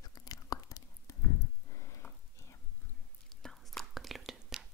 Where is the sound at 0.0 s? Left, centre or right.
Left.